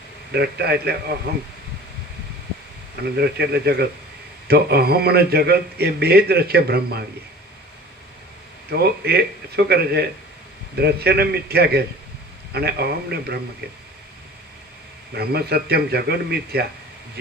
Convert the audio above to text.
દ્રષ્ટા એટલે અહમ અને દ્રશ્ય એટલે જગત. તો અહમ અને જગત એ બે દ્રશ્ય બ્રહ્મ આવી જાય. તો એ શું કરે છે? દ્રશ્યને મિથ્યા કહે છે અને અહમને બ્રહ્મ કહે છે. બ્રહ્મ સત્યમ, જગન મિથ્યા.